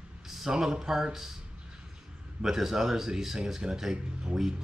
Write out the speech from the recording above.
Some of the parts, but there's others that he's saying it's going to take a week.